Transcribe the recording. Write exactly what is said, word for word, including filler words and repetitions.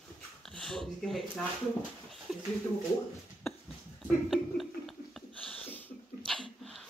Jeg tror, vi skal have en snak nu. Jeg synes, du er rod.